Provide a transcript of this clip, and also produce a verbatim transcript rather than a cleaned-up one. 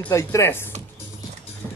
Y tres.